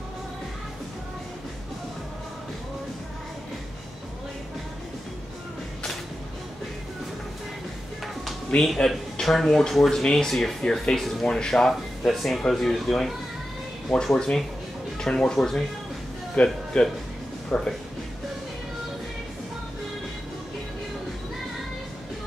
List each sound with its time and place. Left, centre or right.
8.5 s speech: centre